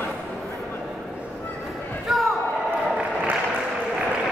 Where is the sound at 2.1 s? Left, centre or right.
Centre.